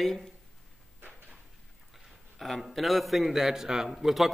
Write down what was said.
Another thing that we'll talk